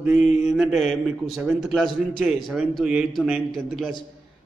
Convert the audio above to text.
ఏంటంటే మీకు 7th class నుంచే 7th, 8th, 9th, 10th class.